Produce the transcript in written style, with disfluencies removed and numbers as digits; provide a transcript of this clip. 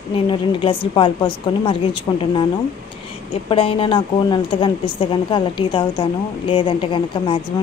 నేను 2 గ్లాసులు పాలు పోసుకొని మరిగించుకుంటున్నాను. ఎప్పుడైనా నాకు నలతగా అనిపిస్తే కనుక అలా టీ తాగుతాను, లేదంటే కనుక మ్యాక్సిమం.